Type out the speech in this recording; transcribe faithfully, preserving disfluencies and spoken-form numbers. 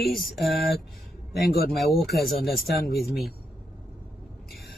Uh, thank God my workers understand with me.